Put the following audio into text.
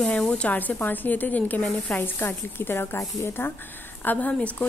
हैं वो 4 से 5 लिए थे, जिनके मैंने फ्राइज़ काट की तरह काट लिया था। अब हम इसको